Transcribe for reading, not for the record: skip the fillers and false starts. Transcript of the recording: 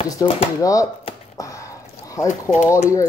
Just open it up. High quality right